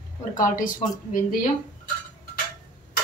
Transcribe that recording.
ஒரு 1/4 டீஸ்பூன் வெந்தயம்.